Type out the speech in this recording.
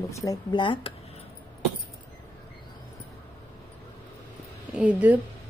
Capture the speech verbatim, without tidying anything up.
Looks like black. இது.